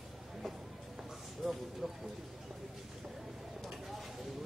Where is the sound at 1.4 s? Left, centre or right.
Centre.